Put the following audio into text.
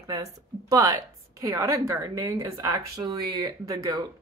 This, but chaotic gardening is actually the goat.